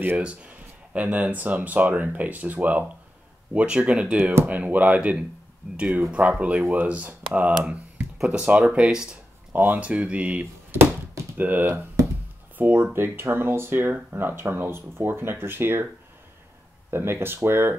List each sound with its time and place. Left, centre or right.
0.2 s speech: centre
4.2 s speech: right
4.5 s speech: right
8.8 s speech: centre
9.1 s speech: right
10.4 s a sound: right
11.3 s speech: right
16.9 s speech: right